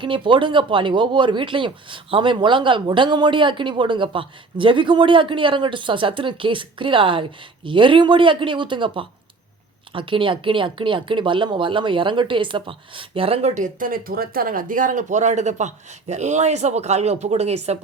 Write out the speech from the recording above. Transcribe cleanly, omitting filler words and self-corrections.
அக்கினி போடுங்கப்பா. நீ ஒவ்வொரு வீட்லையும் ஆமை முழங்கால் முடங்க மோடி அக்கினி போடுங்கப்பா. ஜெபிக்கும் மோடி அக்கினி இறங்கட்டும். சத்துரு கேஸ் கிரீரா எரியும்படி அக்கினி ஊற்றுங்கப்பா. அக்கினி அக்கினி அக்கினி அக்கினி வல்லமை வல்லமை இறங்கட்டும் ஏசப்பா, இறங்கட்டும். எத்தனை துரத்தனங்கள் அதிகாரங்கள் போராடுதுப்பா. எல்லாம் ஏசப்பா கால்களை ஒப்பு கொடுங்க ஏசப்பா.